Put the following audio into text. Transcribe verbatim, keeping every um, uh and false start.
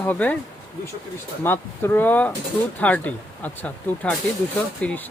হবে দুইশো তিরিশ টাকা। মাত্র টু থার্টি। আচ্ছা, টু থার্টি, দুশো তিরিশ।